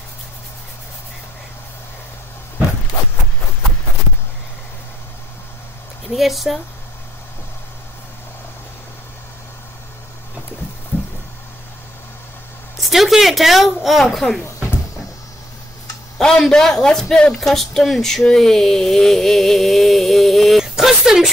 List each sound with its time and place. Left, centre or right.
6.0 s speech: centre
10.9 s a sound: left
12.7 s a woman's voice: centre
16.2 s a man's voice: centre